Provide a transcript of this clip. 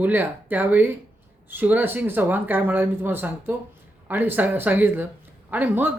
बोलल्या त्यावेळी शिवराजसिंग चौहान काय म्हणाले मी तुम्हाला सांगतो आणि सांगितलं. आणि मग.